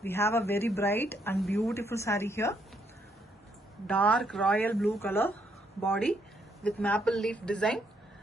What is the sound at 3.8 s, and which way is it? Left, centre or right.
A woman's voice, centre.